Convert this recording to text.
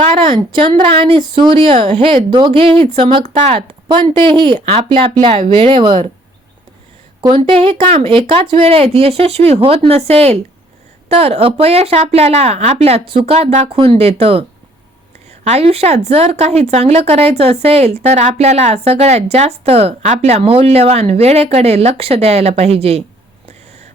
कारण चंद्र आणि सूर्य हे दोघेही चमकतात, पण तेही आपल्या आपल्या वेळेवर. कोणतेही काम एकाच वेळेत यशस्वी होत नसेल तर अपयश आपल्याला आपल्या चुका दाखवून देतं. आयुष्यात जर काही चांगलं करायचं असेल तर आपल्याला सगळ्यात जास्त आपल्या मौल्यवान वेळेकडे लक्ष द्यायला पाहिजे.